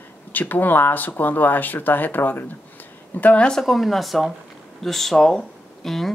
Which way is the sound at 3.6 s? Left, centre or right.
Centre.